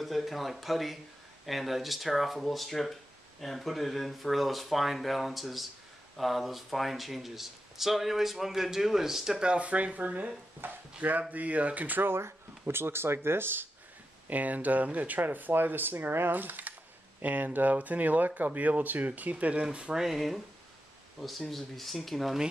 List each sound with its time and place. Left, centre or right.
0.0 s speech: centre
9.5 s speech: right
12.2 s speech: right
14.3 s speech: right
20.0 s speech: centre